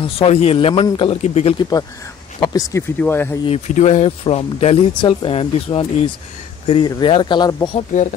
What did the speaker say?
Sorry, ये lemon colour की beagle की पपीस की वीडियो आया है। ये वीडियो है from Delhi itself and this one is very rare colour, बहुत रेयर।